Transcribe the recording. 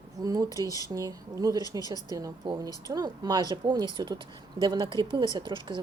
Внутрішню частину повністю, ну, майже повністю, тут, де вона кріпилася, трошки.